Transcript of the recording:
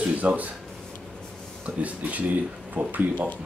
Results is actually for pre-op.